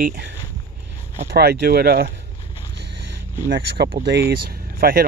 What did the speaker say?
I'll probably do it the next couple days. If I hit